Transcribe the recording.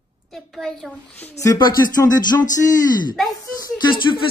C'est pas gentil. C'est pas question d'être gentil. Bah si, c'est Qu'est-ce que tu fais?